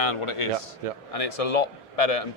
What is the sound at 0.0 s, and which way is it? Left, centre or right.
Speech, left.